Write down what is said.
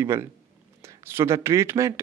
So the treatment